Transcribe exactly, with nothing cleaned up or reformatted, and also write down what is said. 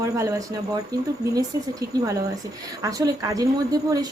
বর ভালোবাসে না, বর কিন্তু দিনের শেষে ঠিকই ভালোবাসে। আসলে কাজের মধ্যে পড়ে।